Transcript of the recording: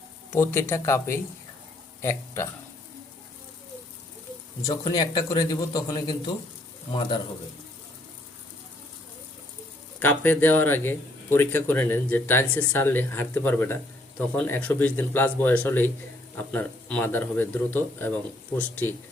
প্রতিটা কাপেই একটা। যখনই একটা করে দিব তখনই কিন্তু মাদার হবে। কাপে দেওয়ার আগে পরীক্ষা করে নেন যে টাইলসে ছাড়লে হাঁটতে পারবে না, তখন 120 দিন প্লাস বয়স হলেই আপনার মাদার হবে দ্রুত এবং পুষ্টি।